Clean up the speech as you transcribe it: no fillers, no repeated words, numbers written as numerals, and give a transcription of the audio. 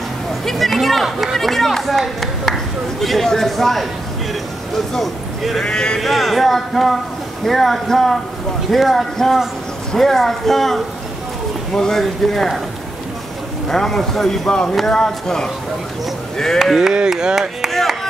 He finna get off. He finna get off. That's right. Let's go. Here I come. Here I come. Here I come. Here I come. I'm gonna let it get out. And I'm gonna show you about here I come. Yeah, all right.